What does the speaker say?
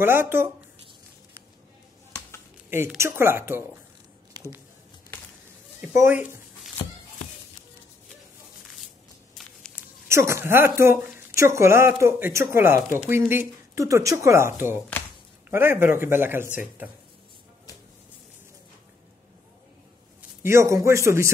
Cioccolato e cioccolato. E poi cioccolato, cioccolato e cioccolato, quindi tutto cioccolato. Guardate però che bella calzetta. Io con questo vi